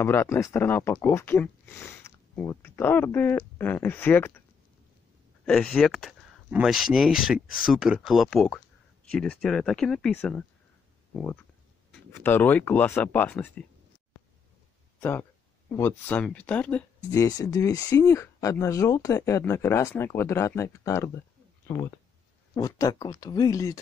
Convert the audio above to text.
Обратная сторона упаковки. Вот петарды. Эффект. Эффект мощнейший супер хлопок. Через тире так и написано. Вот. Второй класс опасности. Так, вот сами петарды. Здесь две синих, одна желтая и одна красная квадратная петарда. Вот. Вот так вот выглядит.